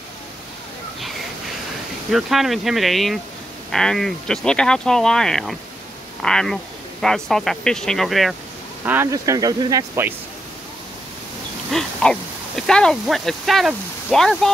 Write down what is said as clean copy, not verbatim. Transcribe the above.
You're kind of intimidating, and just look at how tall I am. I'm about as tall as that fish tank over there. I'm just gonna go to the next place. Oh, is that a waterfall?